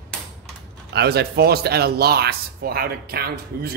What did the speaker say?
I was at first at a loss for how to count who's